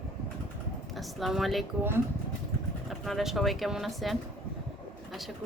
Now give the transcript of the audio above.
আসসালামু আলাইকুম, আপনারা সবাই কেমন আছেন? আশা।